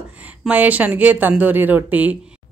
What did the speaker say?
ಮಹೇಶನಿಗೆ ತಂದೂರಿ ರೊಟ್ಟಿ.